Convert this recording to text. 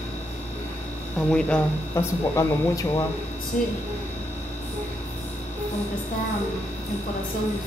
Está sofocando mucho, ¿va? Sí. Como que está el corazón.